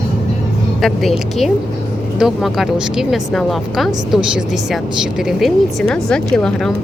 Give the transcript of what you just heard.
Сардельки до макарошків, м'ясна лавка 164 гривні, ціна за кілограм.